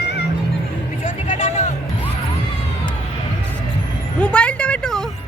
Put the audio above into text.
মোবাইলটা বেটু।